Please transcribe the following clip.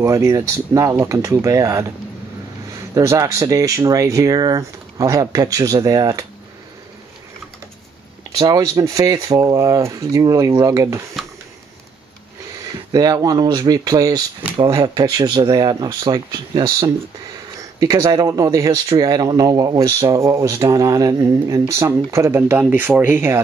I mean, it's not looking too bad. There's oxidation right here. I'll have pictures of that. It's always been faithful, really rugged. That one was replaced. I'll have pictures of that. Looks like yes, some, because I don't know the history, I don't know what was done on it, and something could have been done before he had.